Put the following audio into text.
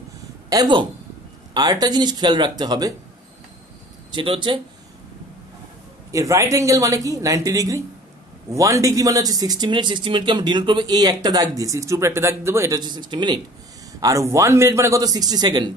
এবং আরেকটা জিনিস খেয়াল রাখতে হবে, সেটা হচ্ছে এই রাইট অ্যাঙ্গেল মানে কি 90 ডিগ্রি, 1 ডিগ্রি মানে হচ্ছে 60 মিনিট। 60 মিনিটকে আমরা ডিনোট করবো এই একটা দাগ দিয়ে, 60 উপরে একটা দাগ দেবো, এটা হচ্ছে 60 মিনিট। আর 1 মিনিট মানে কত? 60 সেকেন্ড।